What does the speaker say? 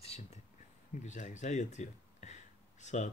Şimdi. Güzel güzel yatıyor. Saat.